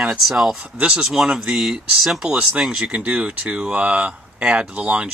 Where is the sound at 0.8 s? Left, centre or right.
Right.